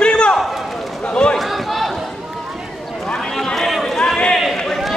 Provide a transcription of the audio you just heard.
Prima! Doi!